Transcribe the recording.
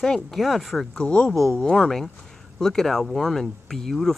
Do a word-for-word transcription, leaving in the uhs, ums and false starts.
Thank God for global warming. Look at how warm and beautiful.